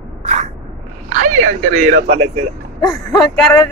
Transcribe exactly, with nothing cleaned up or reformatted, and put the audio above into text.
Ay, ang kanina pala sila. Karena.